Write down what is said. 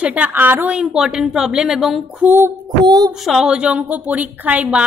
সেটা আরও important problem এবং খুব খুব সহজ অঙ্ক, পরীক্ষায়।